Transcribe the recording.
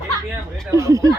เมียผมแต่ว่า